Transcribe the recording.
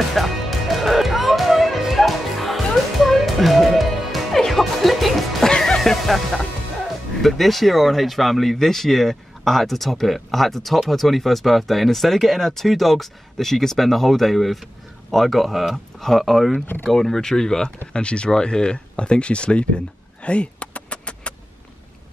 Oh my God, you're so cute. I can't believe. But this year, R&H family, this year, I had to top it. I had to top her 21st birthday, and instead of getting her two dogs that she could spend the whole day with, I got her her own golden retriever, and she's right here. I think she's sleeping. Hey.